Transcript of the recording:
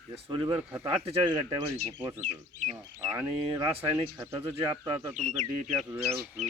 हे सोल्युबल खत 48 घंट्यामध्ये पोहोचतं आणि रासायनिक खताचं जे आता आता तुमचं DAP असू.